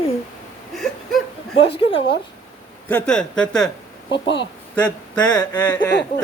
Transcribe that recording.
Başka ne var? Tete, tete. Papa. T, T, E, E.